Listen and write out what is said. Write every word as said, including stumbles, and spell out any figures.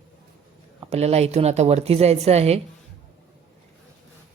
आपल्याला इथून आता वरती जायचं आहे.